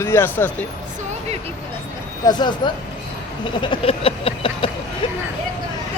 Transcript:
जास्त असते. So beautiful असतं. कसं असतं?